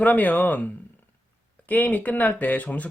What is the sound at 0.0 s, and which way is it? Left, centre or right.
Speech, left.